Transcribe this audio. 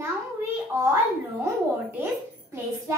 Now we all know what is place.